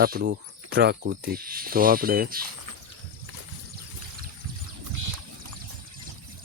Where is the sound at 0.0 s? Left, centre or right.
Centre.